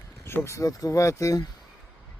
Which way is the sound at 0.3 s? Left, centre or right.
Left.